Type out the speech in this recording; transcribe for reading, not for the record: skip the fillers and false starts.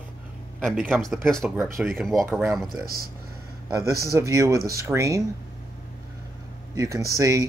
and becomes the pistol grip, so you can walk around with this. This is a view of the screen. You can see.